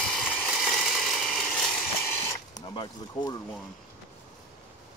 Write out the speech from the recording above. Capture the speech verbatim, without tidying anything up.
Now back to the corded one.